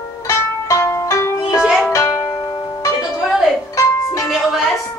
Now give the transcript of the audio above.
Kníže, je to tvoj lid, smím je uvést?